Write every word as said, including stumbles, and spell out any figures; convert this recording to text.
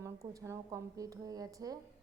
আমার গোছানো কমপ্লিট হয়ে গেছে।